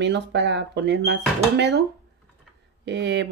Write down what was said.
Menos para poner más húmedo.